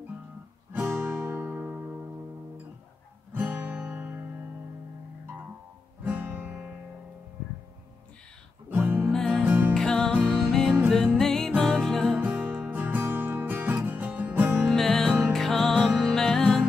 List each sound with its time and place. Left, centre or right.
0.8 s music: right
3.3 s guitar: right
6.0 s guitar: right
8.6 s music: right
9.1 s music: centre
9.4 s music: right
9.8 s music: centre
12.2 s music: centre
14.7 s music: centre